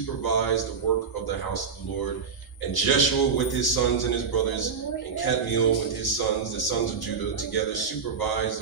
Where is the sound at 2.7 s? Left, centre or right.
Left.